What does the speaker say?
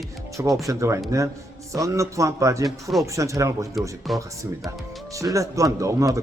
추가 옵션 들어가 있는 썬루프 안 빠진 풀 옵션 차량을 보시면 좋으실 것 같습니다. 실내 또한 너무나도